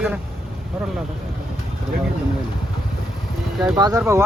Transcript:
काय बाजार भाव?